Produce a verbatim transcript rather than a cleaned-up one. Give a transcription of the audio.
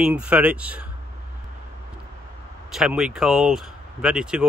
Ferrets, ten week old, ready to go.